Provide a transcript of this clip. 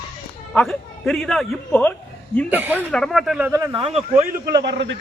ஆக தெரியுதா? இப்போ இந்த கோயில் நடமாட்டம் இல்லாததால நாங்க கோயிலுக்குள்ள வர்றதுக்கு.